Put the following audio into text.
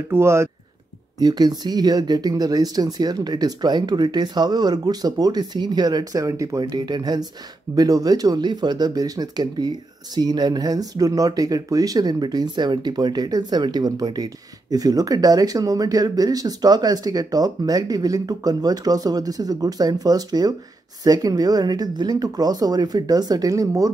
2 hour, you can see here getting the resistance here, and it is trying to retrace. However, good support is seen here at 70.8, and hence below which only further bearishness can be seen, and hence do not take a position in between 70.8 and 71.8. If you look at direction moment here, bearish stochastic at top, MACD willing to converge crossover. This is a good sign. First wave, second wave, and it is willing to cross over. If it does, certainly more